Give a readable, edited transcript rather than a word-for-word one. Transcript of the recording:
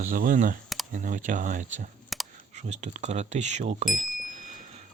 Зелена і не витягається. Щось тут карати щелкає.